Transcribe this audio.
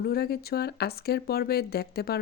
অনুরাগের ছোঁয়ার আজকের পর্বে দেখতে পারবে।